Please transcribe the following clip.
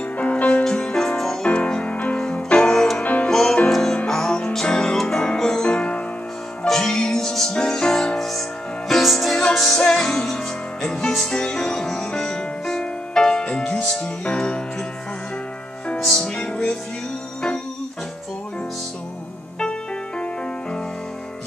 To the fold. Oh, oh, I'll tell the world Jesus lives. He still saves and he still heals. And you still can find a sweet refuge for your soul.